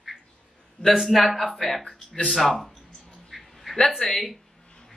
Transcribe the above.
Does not affect the sum. Let's say,